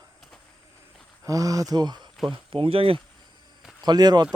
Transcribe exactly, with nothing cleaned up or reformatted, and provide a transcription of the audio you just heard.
아, 더워. 봉장에 관리하러 왔다.